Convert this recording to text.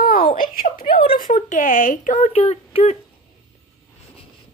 Oh, it's a beautiful day. Do, do, do.